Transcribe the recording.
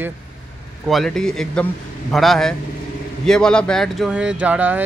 Quality एकदम भरा है। ये वाला बैट जो है जा रहा है।